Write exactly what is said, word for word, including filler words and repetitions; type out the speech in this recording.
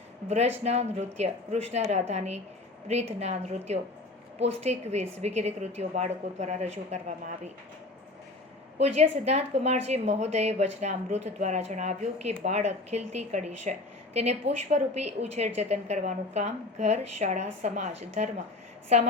વ્રજના નૃત્ય, કૃષ્ણ રાધાની પ્રીતના નૃત્યો, પૌષ્ટિક ક્વિઝ વગેરે કૃતિઓ બાળકો દ્વારા રજૂ કરવામાં આવી. પૂજ્ય સિદ્ધાંત કુમારજી મહોદયે વચનામૃત દ્વારા જણાવ્યું કે બાળક ખીલતી કળી છે, તેને પુષ્પરૂપી ઉછેર જતન કરવાનું કામ ઘર, શાળા, સમાજ, ધર્મ, સામાજિક.